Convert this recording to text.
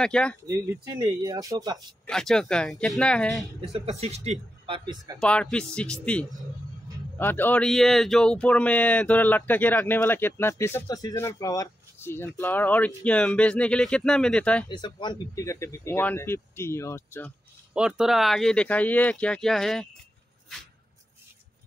क्या? ये लीची नहीं, ये अशोका। अच्छा का है, कितना है? ये सब का 60 पर पीस का। पर पीस 60। और ये जो ऊपर में थोड़ा लटका के रखने वाला कितना पीस? ये सब तो seasonal flower. Season flower. और बेचने के लिए कितना में देता है? ये सब 150 करके बिक्री करते हैं। 150। अच्छा, और थोड़ा आगे दिखाइए क्या क्या है।